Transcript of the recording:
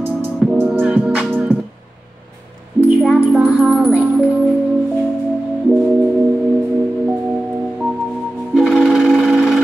Trapaholic.